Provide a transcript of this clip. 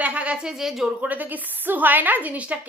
দেখা গেছে যে জোর করে তো কিচ্ছু হয় না, জিনিসটা।